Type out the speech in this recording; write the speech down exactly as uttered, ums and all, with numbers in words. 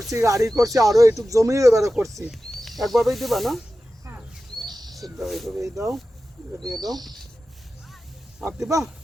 করছি, গাড়ি করছি, আরো এইটুক জমি এবারে করছি। একভাবেই দিবা না? দাও, এইভাবেই দাও, এটা দিয়ে দাও। আর দিবা?